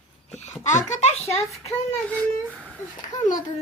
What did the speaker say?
Arkadaşlar, sıkılmadınız.